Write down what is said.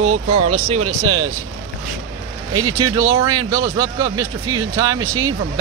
Cool car. Let's see what it says. 82 DeLorean, built as replica of Mr. Fusion Time Machine from